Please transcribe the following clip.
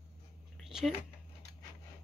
Czekajcie.